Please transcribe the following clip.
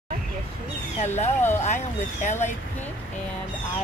Hello, I am with LA Pink, and I